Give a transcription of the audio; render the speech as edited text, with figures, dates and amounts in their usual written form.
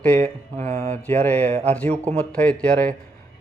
તે જ્યારે આરજી હુકુમત થઈ ત્યારે.